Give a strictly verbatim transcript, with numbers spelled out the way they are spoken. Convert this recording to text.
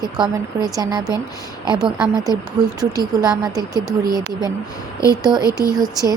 Comment করে জানাবেন এবং আমাদের ভুল ত্রুটিগুলো আমাদেরকে ধরিয়ে দিবেন। এই তো এটি হচ্ছে।